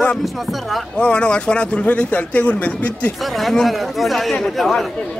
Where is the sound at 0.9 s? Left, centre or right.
Left.